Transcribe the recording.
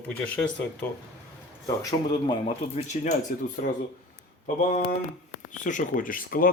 Путешествовать, то. Так, що ми тут маємо? А тут відчиняється, і тут сразу па-бам! Все, що хочеш. Склад.